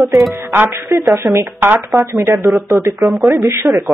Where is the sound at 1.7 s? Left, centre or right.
Right.